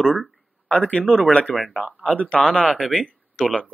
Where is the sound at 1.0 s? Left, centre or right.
Centre.